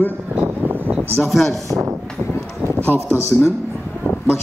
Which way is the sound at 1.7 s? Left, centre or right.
Right.